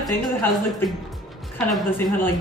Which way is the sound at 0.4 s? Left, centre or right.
Centre.